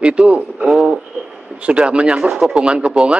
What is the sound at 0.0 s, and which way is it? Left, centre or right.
A man's voice, right.